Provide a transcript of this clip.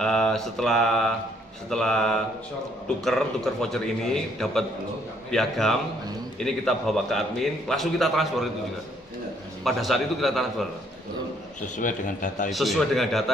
Setelah tuker voucher ini dapat piagam, ini kita bawa ke admin, langsung kita transfer itu juga. Pada saat itu kita transfer. Sesuai dengan data itu. Sesuai dengan data.